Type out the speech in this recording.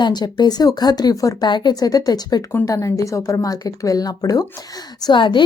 అని చెప్పేసి ఒక 3-4 ప్యాకెట్స్ అయితే తెచ్చి పెట్టుకుంటానండి సూపర్ మార్కెట్కి వెళ్ళినప్పుడు. సో అదే.